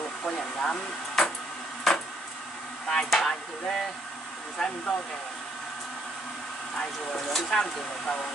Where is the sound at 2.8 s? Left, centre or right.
Centre.